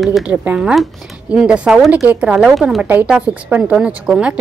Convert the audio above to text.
சொல்லிக்கிட்டு இருப்பாங்க. இந்த சவுண்டு கேட்குற அளவுக்கு நம்ம டைட்டாக ஃபிக்ஸ் பண்ணிட்டோம்னு வச்சுக்கோங்க.